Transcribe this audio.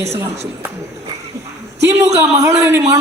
பேசலாம் சொல்லி. திமுக மகளிரணி.